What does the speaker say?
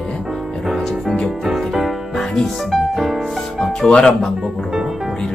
여러 가지 공격들이 많이 있습니다. 교활한 방법으로 우리를